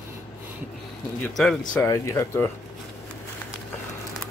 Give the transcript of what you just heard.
You get that inside, you have to